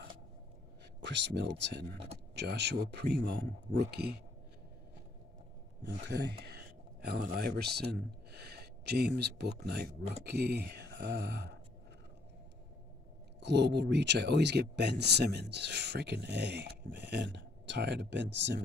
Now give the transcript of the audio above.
Chris Middleton, Joshua Primo, rookie. Okay. Allen Iverson, James Bouknight, rookie. Global Reach. I always get Ben Simmons. Freaking A, man. Tired of Ben Simmons.